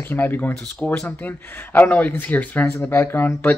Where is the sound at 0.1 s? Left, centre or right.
Left.